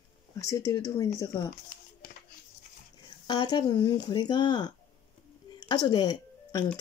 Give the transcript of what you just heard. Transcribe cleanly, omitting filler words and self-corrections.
忘れてる、どこに出たか。あ、多分これが、後で、